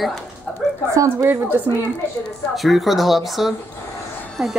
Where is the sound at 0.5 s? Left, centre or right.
Right.